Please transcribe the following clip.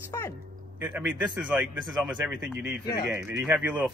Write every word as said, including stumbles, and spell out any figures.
It's fun. I mean, this is like, this is almost everything you need for the Yeah. game. And you have your little